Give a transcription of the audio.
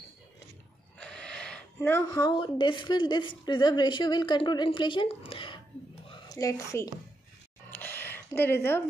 Now how this reserve ratio will control inflation? Let's see. The reserve